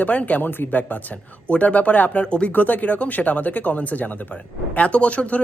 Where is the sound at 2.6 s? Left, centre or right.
Left.